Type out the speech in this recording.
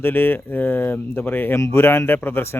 ഇതിൽ എന്താ പറയുക, എമ്പുരാന്റെ പ്രദർശനം.